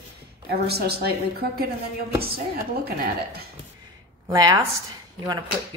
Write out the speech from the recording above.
Ever so slightly crooked, and then you'll be sad looking at it. Last, you want to put